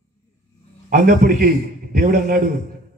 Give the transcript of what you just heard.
అన్నప్పటికీ దేవుడు అన్నాడు,